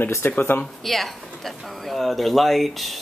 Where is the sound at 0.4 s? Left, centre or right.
Left.